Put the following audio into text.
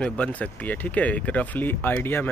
में बन सकती है, ठीक है। एक रफली आइडिया।